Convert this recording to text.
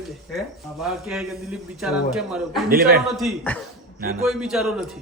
હે? હા, બા કહે કે દિલીપ બિચારા કેમ માર્યો? કોઈ દિલીપભાઈ. બિચારો નથી. ના, ના. કોઈ બિચારો નથી.